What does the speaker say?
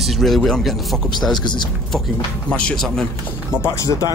This is really weird. I'm getting the fuck upstairs because it's fucking mad shit's happening. My batteries are dying.